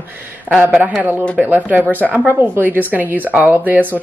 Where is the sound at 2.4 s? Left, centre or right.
Right.